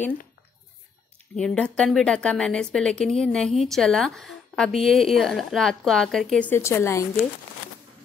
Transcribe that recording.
ये ढक्कन भी ढका मैंने इस पर, लेकिन ये नहीं चला। अब ये रात को आकर के इसे चलाएंगे।